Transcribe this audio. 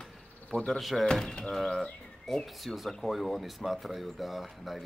Podrže opciju za koju oni smatraju da najviše.